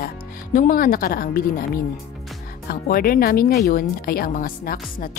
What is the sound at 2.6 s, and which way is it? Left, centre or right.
Speech, left.